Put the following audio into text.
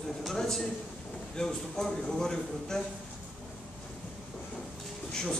Федерації я виступав і говорив про те, що